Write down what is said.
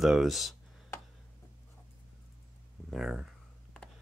Those. There.